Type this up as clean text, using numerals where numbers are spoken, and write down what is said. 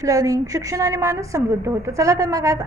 Learning. शिक्षणाने माणूस समृद्ध होतो. चला तर मग आज.